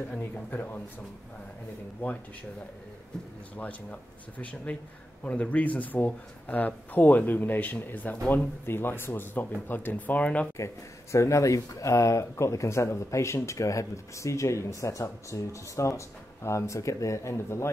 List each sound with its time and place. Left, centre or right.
0.2 s speech: left
2.0 s speech: left
3.5 s speech: left
10.6 s speech: left